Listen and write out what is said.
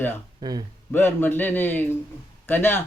बर म्हटले नाही कन्या.